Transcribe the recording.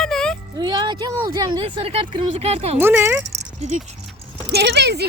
Rüya hakem olacağım dedi. Sarı kart kırmızı kart aldı. Bu ne? Düdük. Neye benziyor?